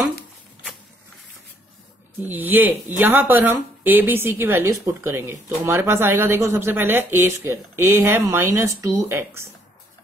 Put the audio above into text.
ये यहां पर हम A B C की वैल्यूज पुट करेंगे, तो हमारे पास आएगा, देखो सबसे पहले है ए स्क्वायर, ए है -2x।